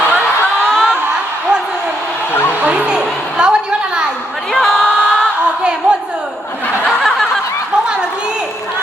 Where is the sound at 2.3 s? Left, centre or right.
Left.